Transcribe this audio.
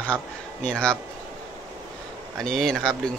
ครับนี่นะครับ อันนี้นะครับดึง